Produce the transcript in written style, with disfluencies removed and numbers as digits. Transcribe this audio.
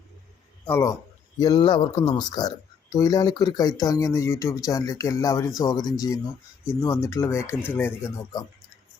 Hello, എല്ലാവർക്കും നമസ്കാരം. തൊഴിലാളിക്കൊരു കൈത്താങ്ങി എന്ന യൂട്യൂബ് ചാനലിലേക്ക് എല്ലാവരും സ്വാഗതം ചെയ്യുന്നു. ഇന്ന് വന്നിട്ടുള്ള വേക്കൻസികൾ ഏതൊക്കെ നോക്കാം.